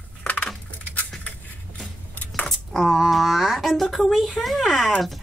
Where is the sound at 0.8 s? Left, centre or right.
Left.